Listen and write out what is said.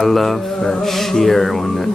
I love sheer one.